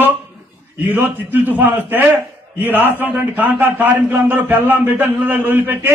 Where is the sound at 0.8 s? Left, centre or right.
Right.